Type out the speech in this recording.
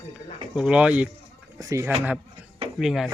หกล้ออีก 4 คันนะครับ วิ่งงาน